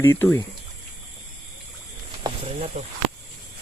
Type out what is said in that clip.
Dito eh. Libre na to.